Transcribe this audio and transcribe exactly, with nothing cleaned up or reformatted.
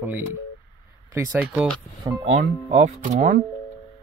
Please cycle from on, off to on.